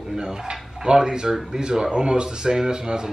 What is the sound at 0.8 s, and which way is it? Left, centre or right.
Speech, centre.